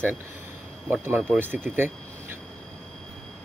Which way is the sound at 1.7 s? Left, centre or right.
Right.